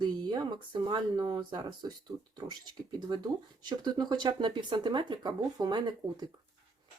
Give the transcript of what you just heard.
Максимально зараз ось тут трошечки підведу, щоб тут, ну, хоча б на пів сантиметрика був у мене кутик.